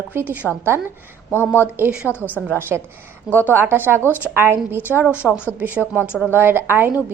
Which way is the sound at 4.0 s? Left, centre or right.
Left.